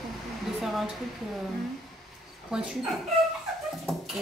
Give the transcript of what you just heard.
De faire un truc pointu.